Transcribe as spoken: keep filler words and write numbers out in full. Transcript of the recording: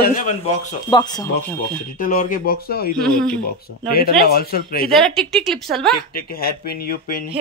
ಒಂದು box. Box. Box box retail ಅವ್ರಿಗೆ box, ಇದು ಅವ್ರಿಗೆ ಬಾಕ್ಸ್. ರೇಟ್ ಎಲ್ಲ ಹೋಲ್ಸೇಲ್ ಪ್ರೈಸ್. ಇದೆಲ್ಲ tick tick clips ಅಲ್ವಾ? Tick tick, hair pin, U pin.